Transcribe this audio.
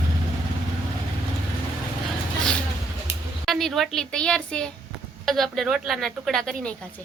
રોટલી તૈયાર છે. બાજુ આપણે રોટલાના ટુકડા કરી નાખ્યા છે.